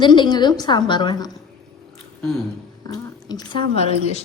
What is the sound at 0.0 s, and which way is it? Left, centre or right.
A woman's voice, centre.